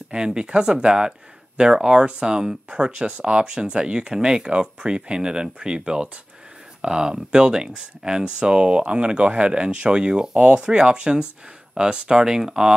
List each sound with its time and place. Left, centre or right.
0.1 s speech: right